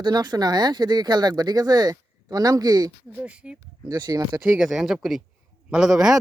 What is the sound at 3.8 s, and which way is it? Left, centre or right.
Speech, right.